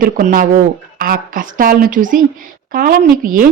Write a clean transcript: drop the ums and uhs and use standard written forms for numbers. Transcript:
ఎదుర్కొన్నావో ఆ కష్టాలను చూసి కాలం నీకు ఏం